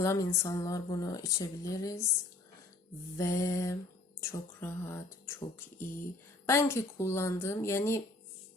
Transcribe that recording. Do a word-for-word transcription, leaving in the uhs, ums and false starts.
İnsanlar bunu içebiliriz ve çok rahat, çok iyi. Ben ki kullandım yani.